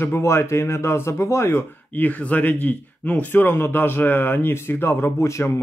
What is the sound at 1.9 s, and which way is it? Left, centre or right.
Speech, left.